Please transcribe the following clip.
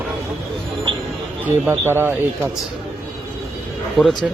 কে বা কারা এই কাজ করেছেন।